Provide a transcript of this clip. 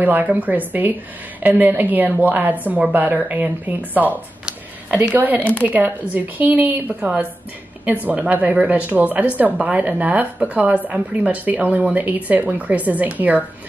We like them crispy. And then again, we'll add some more butter and pink salt. I did go ahead and pick up zucchini because it's one of my favorite vegetables. I just don't buy it enough because I'm pretty much the only one that eats it when Chris isn't here.